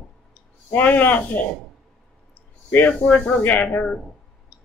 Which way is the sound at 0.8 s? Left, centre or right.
Left.